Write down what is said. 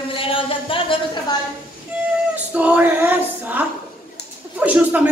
Mulher, ela já tá dando trabalho. Que história é essa? Foi justamente.